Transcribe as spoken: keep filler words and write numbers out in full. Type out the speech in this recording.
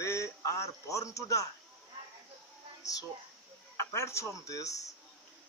They are born to die. So apart from this,